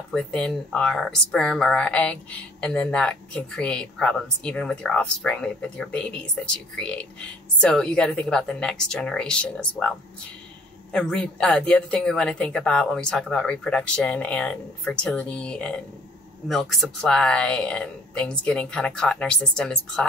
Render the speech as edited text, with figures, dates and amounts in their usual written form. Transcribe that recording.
Within our sperm or our egg, and then that can create problems even with your offspring, with your babies that you create. So you got to think about the next generation as well. And the other thing we want to think about when we talk about reproduction and fertility and milk supply and things getting kind of caught in our system is